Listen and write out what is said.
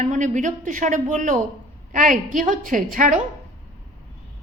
মনে বিরক্ত স্বরে বলল, এই কি হচ্ছে, ছাড়ো।